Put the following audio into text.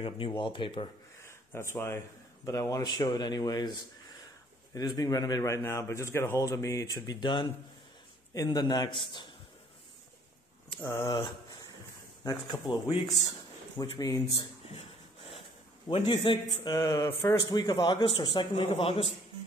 Up new wallpaper. That's why. But I want to show it anyways. It is being renovated right now, but just get a hold of me. It should be done in the next couple of weeks, which means, when do you think, first week of August or second week of August?